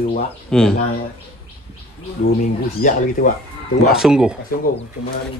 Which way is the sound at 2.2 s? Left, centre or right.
Left.